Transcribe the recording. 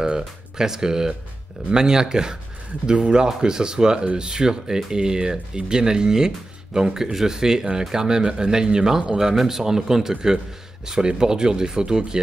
presque maniaque de vouloir que ce soit sûr et bien aligné. Donc je fais quand même un alignement. On va même se rendre compte que sur les bordures des photos, qu'il